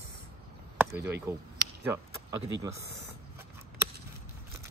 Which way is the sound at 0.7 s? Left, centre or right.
Centre.